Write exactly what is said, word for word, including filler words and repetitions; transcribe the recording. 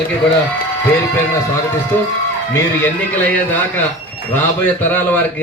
కూడా పేరు పేరున స్వాగతిస్తూ, మీరు ఎన్నికలయ్యేదాకా రాబోయే తరాల వారికి.